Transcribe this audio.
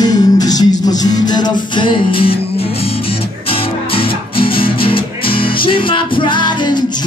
'Cause she's my sweet little thing. She's my pride and joy.